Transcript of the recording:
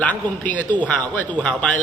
หลังคุณทิ้งไอ้ตู้ห่าวก็ไอ้ตู้ห่าวไป